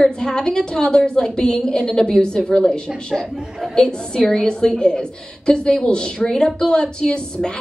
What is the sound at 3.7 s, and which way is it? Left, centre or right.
A woman's voice, centre.